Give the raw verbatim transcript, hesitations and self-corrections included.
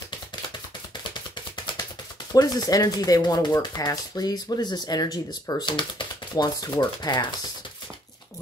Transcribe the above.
What is this energy they want to work past, please? What is this energy this person wants to work past?